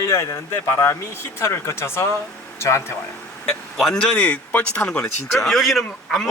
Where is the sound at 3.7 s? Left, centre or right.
Centre.